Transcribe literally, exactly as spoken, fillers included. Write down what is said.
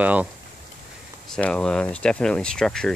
Well. So uh, there's definitely structures.